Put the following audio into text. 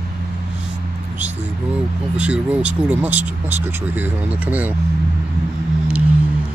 It's the Royal, obviously the Royal School of Musketry here on the canal.